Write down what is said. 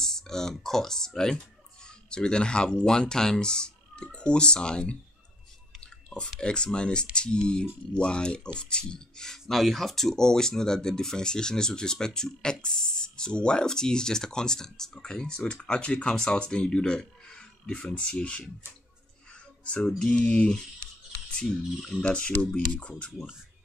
Cos, right? So we then have 1 times the cosine of x minus t y of t. Now you have to always know that the differentiation is with respect to x. So y of t is just a constant, okay? So it actually comes out, then you do the differentiation. So dt, and that should be equal to 1.